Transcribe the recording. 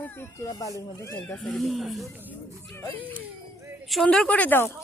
পিচ্চিরা বালুর মধ্যে খেলতেছে। সুন্দর করে দাও।